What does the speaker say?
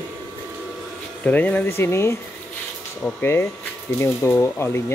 Udaranya nanti sini. Oke, ini untuk olinya.